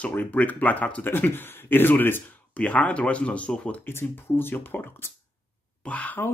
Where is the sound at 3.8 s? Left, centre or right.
Left.